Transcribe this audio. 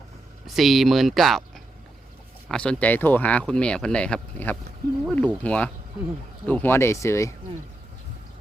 49,000สนใจโทรหาคุณแม่เพิ่นได้ครับนี่ครับโอ้ยลูกหัว ลูกหัวได้เสย อืม